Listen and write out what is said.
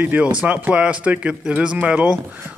Deal. It's not plastic, it is metal.